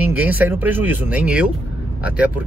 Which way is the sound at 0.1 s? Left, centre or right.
Centre.